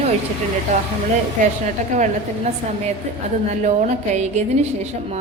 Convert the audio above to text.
ഒഴിച്ചിട്ടുണ്ട് കേട്ടോ. നമ്മൾ കാഷ്നട്ടൊക്കെ വെള്ളത്തിടുന്ന സമയത്ത് അത് നല്ലോണം കഴുകിയതിന് ശേഷം.